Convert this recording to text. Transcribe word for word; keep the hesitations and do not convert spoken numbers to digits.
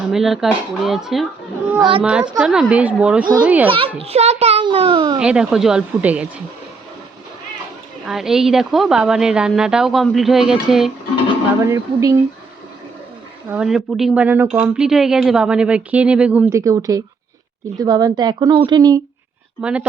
ঝামেলার কাজ পড়ে আছে। আর মাছটা না বেশ বড় সড়োই আছে। এই দেখো জল ফুটে গেছে। আর এই দেখো বাবানের রান্নাটাও কমপ্লিট হয়ে গেছে। বাবানের পুডিং, বাবানের পুডিং বানানো কমপ্লিট হয়ে গেছে। বাবান এবার খেয়ে নেবে ঘুম থেকে উঠে, কিন্তু বাবান তো এখনও ওঠেনি। মানে।